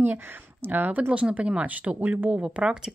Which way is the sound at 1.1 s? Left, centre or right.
Right.